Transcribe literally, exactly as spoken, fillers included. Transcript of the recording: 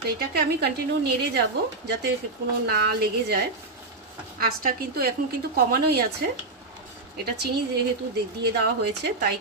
তো এটাকে আমি কন্টিনিউ নেড়ে যাব যাতে কোনো না লেগে যায়। আঁচটা কিন্তু এখন কিন্তু কমানোই আছে, এটা চিনি যেহেতু দিয়ে দেওয়া হয়েছে তাই।